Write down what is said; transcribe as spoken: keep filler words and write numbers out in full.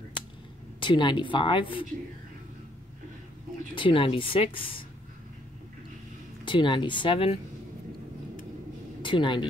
two ninety-five, two ninety-six, two ninety-seven, two ninety.